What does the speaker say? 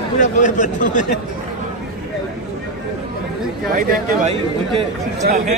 भाई देख के भाई मुझे।